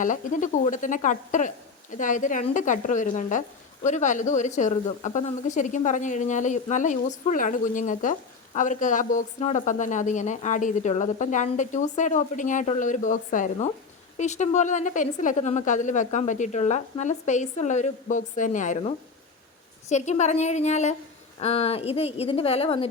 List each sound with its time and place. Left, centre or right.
0.0 s a woman's voice: left